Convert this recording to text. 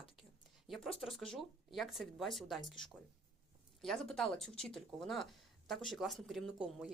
Я просто розкажу, як це відбувається у данській школі. Я запитала цю вчительку, вона також є класним керівником моєї.